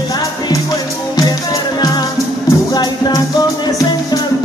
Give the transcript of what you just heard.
Látigo en cumbia eterna, tu gaita con ese encanto.